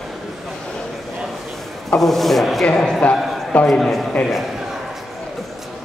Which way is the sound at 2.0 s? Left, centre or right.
Centre.